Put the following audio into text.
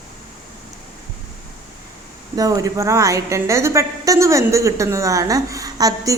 ഇതാ ഒരു പുറമായിട്ടുണ്ട്. ഇത് പെട്ടെന്ന് വെന്ത് കിട്ടുന്നതാണ്. അധികം.